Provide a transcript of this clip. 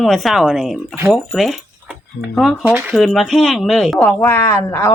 มื้อเช้านี่หกเลย หกคืนมาแข้งเลย บอกว่าเอา